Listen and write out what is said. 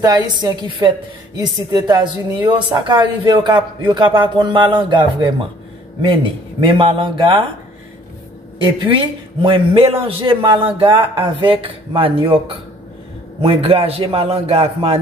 Ayisyen ki fèt isit Etazini yo, sa ka rive yo ka pa konn malanga vrèman. Men ni, men malanga, epi mwen melanje malanga avèk manyòk. Mwen graje malanga ak manyòk.